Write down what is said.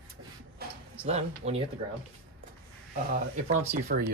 So then, when you hit the ground, it prompts you for a